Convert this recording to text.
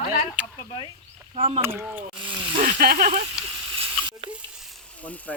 One fry.